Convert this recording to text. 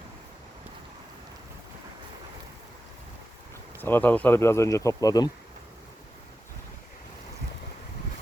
Salatalıkları biraz önce topladım.